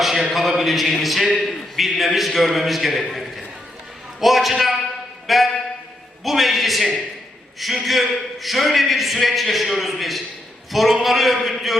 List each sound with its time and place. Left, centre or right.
0.0 s a sound: centre
1.0 s speech: centre
5.2 s music: centre
6.2 s speech: centre